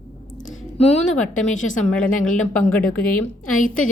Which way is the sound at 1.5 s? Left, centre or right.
Left.